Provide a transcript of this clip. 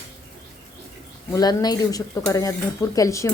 मुलांनाही देऊ शकतो, कारण यात भरपूर कॅल्शियम.